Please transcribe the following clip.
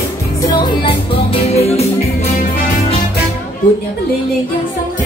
ស្រឡាញ់បងមួយគូអ្នកលេងលេងយ៉ាងសង្។